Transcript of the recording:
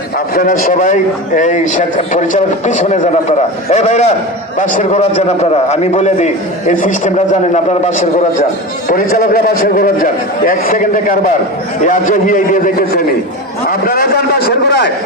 আপনারা সবাই এই পরিচালক পিছনে যান আপনারা। এই ভাইরা বাসের গোড়ার যান আপনারা, আমি বলে দিই এই সিস্টেমটা জানেন আপনারা, বাসের গোড়ার যান, পরিচালকরা বাসের গোড়ার যান। এক সেকেন্ডে কারবার, এই আজ হিয়াই দিয়ে দেখেছি আমি। আপনারা যান বাসের গোড়ায়।